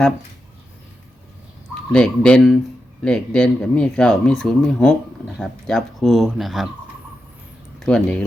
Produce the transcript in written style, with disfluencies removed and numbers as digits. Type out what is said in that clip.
ครับ เลขเด่น เลขเด่นก็มี 9 มี 0 มี 6 นะครับ จับคู่นะครับ ทวนอีก